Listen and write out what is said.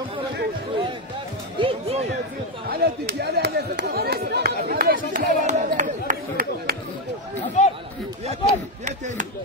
Allez, Titi, allez, allez, c'est pas.